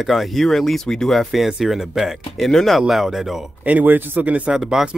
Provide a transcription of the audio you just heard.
Like on here at least, we do have fans here in the back, and they're not loud at all. Anyways, just looking inside the box,